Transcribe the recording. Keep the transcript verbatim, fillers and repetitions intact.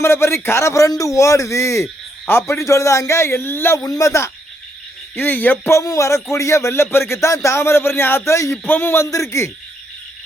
தாமிரபரணி கரை புரண்டு ஓடுது அப்படின்னு சொல்லுதாங்க. எல்லாம் உண்மைதான். இது எப்பவும் வரக்கூடிய வெள்ளப்பெருக்கு தான் தாமிரபரணி ஆற்றுல இப்பவும் வந்திருக்கு.